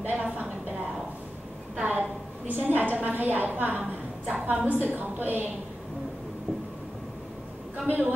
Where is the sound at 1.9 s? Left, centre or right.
Right.